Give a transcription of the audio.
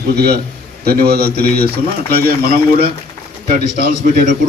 పూర్తిగా ధన్యవాదాలు తెలియజేస్తున్నా. అట్లాగే మనం కూడా ఇట్లాంటి స్టాల్స్ పెట్టేటప్పుడు.